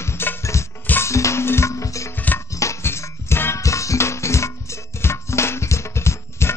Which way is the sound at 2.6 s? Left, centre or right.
Left.